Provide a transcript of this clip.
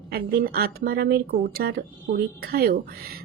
একদিন আত্মারামের কৌটার পরীক্ষায়ও